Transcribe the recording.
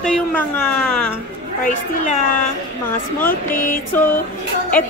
Ito yung mga price nila, mga small plate. So, ito